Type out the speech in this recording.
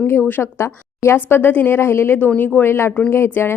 घेऊ शकता. याच पद्धतीने राहिलेले दोन्ही गोळे लाटून घ्यायचे आणि.